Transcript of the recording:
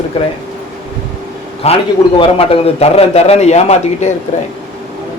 இருக்கிறேன். காணிக்கை கொடுக்க வர மாட்டேங்குது, தர்றேன் தர்றேன்னு ஏமாத்திக்கிட்டே இருக்கிறேன்.